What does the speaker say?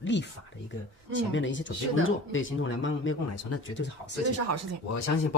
立法的一个前面的一些准备工作，对新中联邦灭共来说，那绝对是好事情，绝对是好事情。我相信。